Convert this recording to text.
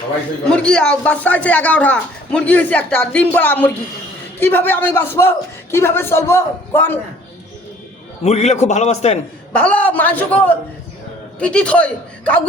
মুরগি বাচ্চা হয়েছে 11টা, মুরগি হয়েছে একটা, ডিম পড়া মুরগি। কিভাবে আমি বাঁচবো, কিভাবে চলবো কোন? মুরগিগুলো খুব ভালোবাসতেন? ভালো, মাংসকে পিটি থই কাউকে।